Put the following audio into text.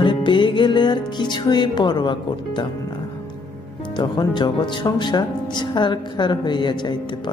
পেয়ে গেলে আর কিছুই পরোয়া করতাম না, তখন জগৎ সংসার ছারখার হইয়া যাইতে পারত।